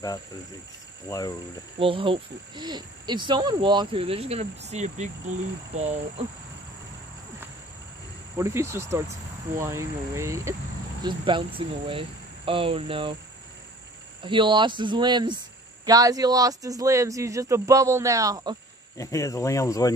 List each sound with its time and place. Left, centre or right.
1.0 s speech: centre
1.8 s speech: right
8.4 s speech: centre
14.2 s speech: centre
18.9 s speech: centre